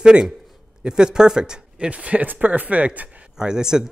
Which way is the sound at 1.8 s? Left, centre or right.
Right.